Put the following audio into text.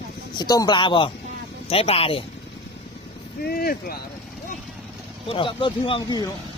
สิต้มปลาบ่ ใช้ปลาดิ นี่ปลา คนจับเดินถือมาเมื่อกี้เนาะ